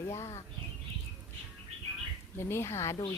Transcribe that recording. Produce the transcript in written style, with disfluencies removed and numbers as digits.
ยาก เดี๋ยวนี้หาดู